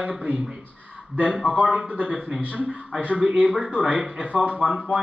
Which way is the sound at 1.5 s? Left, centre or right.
Centre.